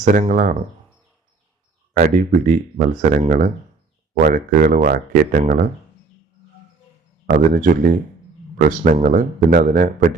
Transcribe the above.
മത്സരങ്ങളാണ്. അടിപിടി മത്സരങ്ങൾ, വഴക്കുകൾ, വാക്കേറ്റങ്ങൾ, അതിനെ ചൊല്ലി പ്രശ്നങ്ങൾ, പിന്നെ അതിനെ പറ്റി.